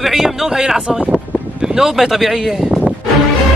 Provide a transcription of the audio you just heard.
طبيعية منوب هي العصاية، منوب ما هي طبيعية.